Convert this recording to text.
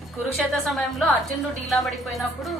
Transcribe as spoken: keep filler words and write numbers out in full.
కురుక్షేత్ర సమయంలో అర్జునుడు డీలా పడిపోయినప్పుడు.